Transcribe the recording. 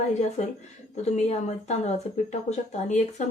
पाहिजे असेल तर तुम्ही यामध्ये तांदळाचं पीठ टाकू शकता आणि एक चमचा.